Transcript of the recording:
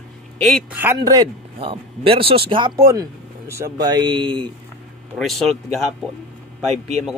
800 versus gahapon. Sabay result gahapon 5 PM.